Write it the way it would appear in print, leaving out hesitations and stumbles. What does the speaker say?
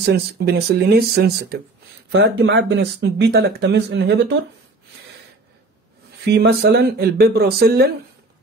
Penicillinase sensitive، فهدي معاه beta lactamase inhibitor، في مثلا ال piperacillin.